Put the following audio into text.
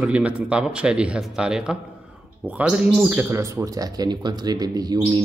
اللي ما تنطبقش عليه هذه الطريقة وقادر يموت لك العصفور تاعك، يعني كان تغيب عليه يومين.